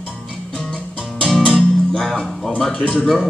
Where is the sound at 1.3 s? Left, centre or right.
Left.